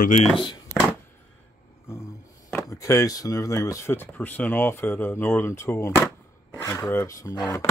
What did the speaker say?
These, the case and everything was 50% off at Northern Tool, and I grabbed some more.